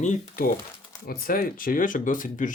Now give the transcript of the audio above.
Мій топ. Оцей чайочок досить бюджетний.